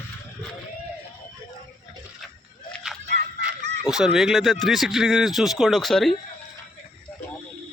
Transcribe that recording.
ఒకసారి వెహికల్ అయితే 360 డిగ్రీ చూసుకోండి ఒకసారి.